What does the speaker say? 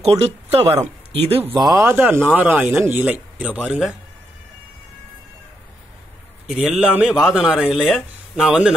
கொடுத்த வரம். இது வாத நாராயணன் இலை. இதை பாருங்க, இது எல்லாமே வாத நாராயணன் இலைய நான் வந்து.